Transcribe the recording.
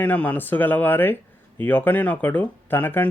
మనస్సు గలవారై ఒకనినొకడు తనకంటే.